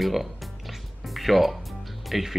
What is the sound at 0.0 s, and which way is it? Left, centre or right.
Speech, centre.